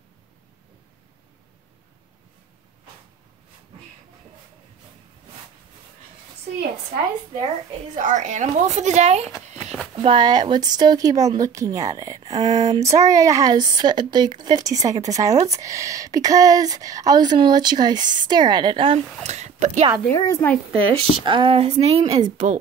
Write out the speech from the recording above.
So yes, guys, there is our animal for the day, but let's still keep on looking at it. Sorry I has like 50 seconds of silence because I was going to let you guys stare at it. But yeah, there is my fish. His name is Bolt.